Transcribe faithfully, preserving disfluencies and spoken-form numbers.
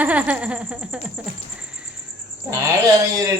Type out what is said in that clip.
താഴെ ഇറങ്ങി.